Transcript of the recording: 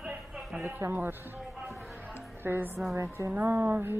Olha que amor. 3,99.